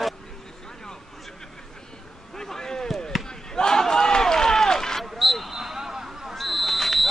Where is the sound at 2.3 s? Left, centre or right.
Centre.